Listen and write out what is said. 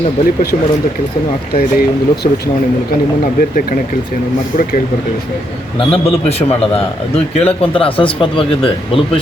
ಬಲಿಪಶು ಮಾಡುವಂಥ ಕೆಲಸನೂ ಆಗ್ತಾ ಇದೆ ಈ ಒಂದು ಲೋಕಸಭೆ ಚುನಾವಣೆ ಮೂಲಕ. ನಿಮ್ಮನ್ನು ಅಭ್ಯರ್ಥಿ ಕಣಕ್ಕಿಳಿಸಿ ಅನ್ನೋ ಮಾತು ಕೂಡ ಕೇಳಿ ಬರ್ತಿದೆ ಸರ್. ನನ್ನ ಬಲಿಪಶು ಮಾಡೋದ? ಅದು ಕೇಳೋಕೆ ಒಂಥರ ಅಸಸ್ಪದವಾಗಿದೆ. ಬಲಿಪಶು.